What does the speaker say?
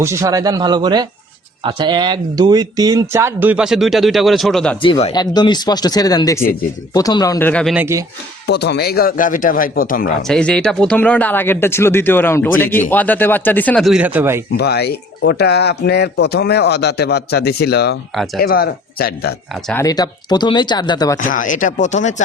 ভুসি সরাই দেন ভালো করে। আচ্ছা, 1 2 3 4, দুই পাশে দুইটা দুইটা করে ছোট দাঁত। জি ভাই। একদম স্পষ্ট, ছেড়ে দেন দেখছি। জি। প্রথম রাউন্ডের গাভী নাকি? প্রথম এই গাভিটা ভাই প্রথম রাউন্ড। আচ্ছা, এই যে এটা প্রথম রাউন্ড, আর আগেরটা ছিল দ্বিতীয় রাউন্ড। ওটা কি অদাঁতে বাচ্চা দিছে না দুই দাঁতে ভাই? ভাই ওটা আপনার প্রথমে অদাতে বাচ্চা দিছিল। আচ্ছা। এবার চার দাঁত। আচ্ছা, আর এটা প্রথমেই চার দাঁতে বাচ্চা। হ্যাঁ, এটা প্রথমে।